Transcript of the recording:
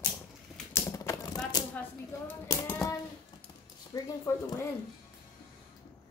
The battle has begun and Spriggan for the win.